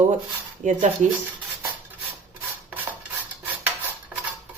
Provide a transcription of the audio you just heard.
याचा पीस.